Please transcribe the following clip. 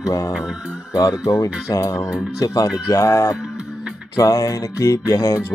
Ground. Gotta go into town to find a job. Trying to keep your hands.